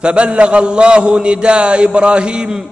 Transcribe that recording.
فبلغ الله نداء إبراهيم.